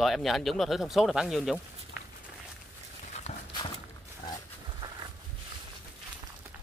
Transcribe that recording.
Rồi em nhờ anh Dũng đo thử thông số là khoảng nhiêu anh Dũng?